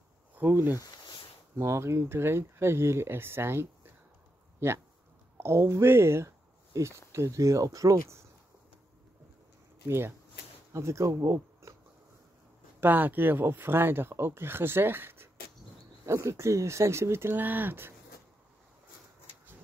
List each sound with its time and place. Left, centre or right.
0.3 s speech: right
1.6 s speech: right
9.8 s speech: right
12.8 s speech: right
16.1 s speech: right